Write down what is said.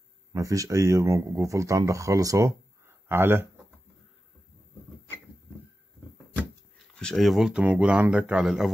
مفيش اي فولت عندك خالص اهو، على مفيش اي فولت موجود عندك على الافو.